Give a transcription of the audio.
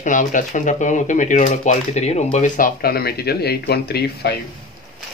நான் டச் பண்ணுறப்ப உங்களுக்கு மெட்டீரியலோட குவாலிட்டி தெரியும். ரொம்பவே சாஃப்டான மெட்டீரியல். 8135.